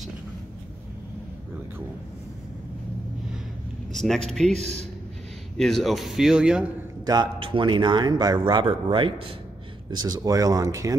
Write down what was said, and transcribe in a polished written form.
Really cool. This next piece is Ophelia .29 by Robert Wright. This is oil on canvas.